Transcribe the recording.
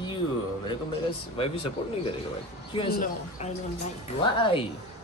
मेरे को मेरा वाइफ भी सपोर्ट नहीं करेगा भाई, क्यों ऐसा? No, I don't like. Why?